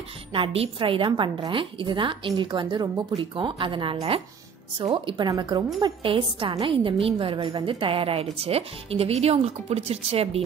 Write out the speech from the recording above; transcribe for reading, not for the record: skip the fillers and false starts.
நான் deep fry தான் பண்ணுறேன். இதுதான் எங்களுக்கு வந்து ரொம்ப பிடிக்கும். அதனால் ஸோ இப்போ நமக்கு ரொம்ப டேஸ்டான இந்த மீன் வறுவல் வந்து தயாராகிடுச்சு. இந்த வீடியோ உங்களுக்கு பிடிச்சிருச்சு அப்படின்னா.